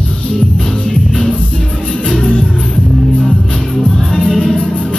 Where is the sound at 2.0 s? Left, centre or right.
Centre.